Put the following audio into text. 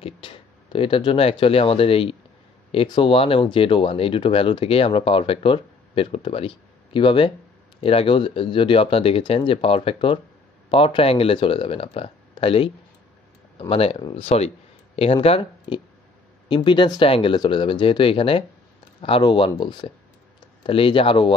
তো এটার জন্য অ্যাকচুয়ালি আমাদের এই XO1 এবং ZO1 এই দুটো ভ্যালু থেকেই আমরা পাওয়ার ফ্যাক্টর বের করতে পারি। কিভাবে? এর আগেও যদিও আপনারা দেখেছেন যে পাওয়ার ফ্যাক্টর পাওয়ার ট্রায়াঙ্গেলে চলে যাবেন আপনারা, তাইলেই মানে সরি এখানকার ইম্পিডেন্স ট্রায়াঙ্গেলে চলে যাবেন, যেহেতু এখানে RO1 বলছে, তাহলে এই যে RO1।